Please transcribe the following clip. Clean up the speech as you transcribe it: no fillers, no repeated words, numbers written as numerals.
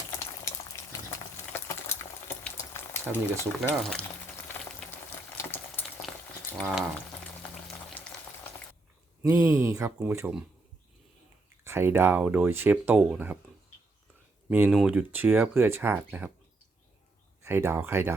ซ้ำนี่ก็สุกแล้วครับ ว้าว นี่ครับคุณผู้ชม ไข่ดาวโดยเชฟโตนะครับ เมนูหยุดเชื้อเพื่อชาตินะครับ ไข่ดาวไข่ดาว